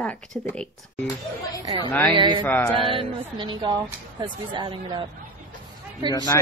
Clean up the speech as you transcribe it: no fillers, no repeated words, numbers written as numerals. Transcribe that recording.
Back to the date. 95. Done with mini golf. Husby's adding it up. You got